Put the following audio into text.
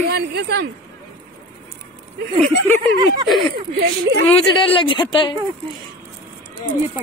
भगवान की कसम। मुझे डर लग जाता है।